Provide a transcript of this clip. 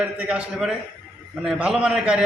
থেকে আসলে পরে মানে ভালো মানের গাড়ি।